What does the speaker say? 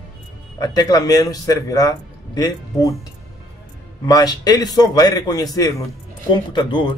A tecla menos servirá de boot. Mas ele só vai reconhecer no computador.